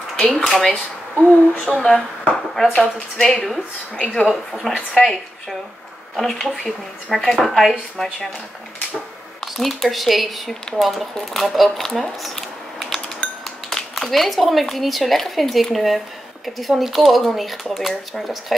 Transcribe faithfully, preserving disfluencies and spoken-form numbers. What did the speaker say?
één gram is. Oeh, zonde. Maar dat ze altijd twee doet. Maar ik doe volgens mij echt vijf of zo. Anders proef je het niet. Maar ik ga even een iced matcha maken. Het is niet per se super handig hoe ik hem heb opengemaakt. Ik weet niet waarom ik die niet zo lekker vind die ik nu heb. Ik heb die van Nicole ook nog niet geprobeerd. Maar ik dacht, ik ga